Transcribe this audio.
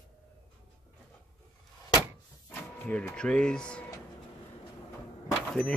Here are the trays. Finished.